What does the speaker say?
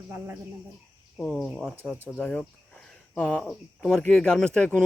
ভালো লাগে না ভাই। ও আচ্ছা আচ্ছা, যাই হোক। তোমার কি গার্মেন্টস থেকে কোনো